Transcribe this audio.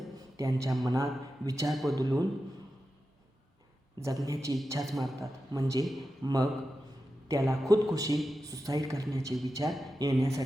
त्यांच्या मनात विचार बदलून जगण्याची इच्छाच मारतात. म्हणजे मग त्याला खुदकुशी, सुसाईड करण्याचे विचार येण्यासाठी.